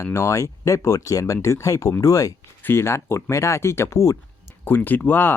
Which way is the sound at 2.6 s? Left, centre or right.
Left.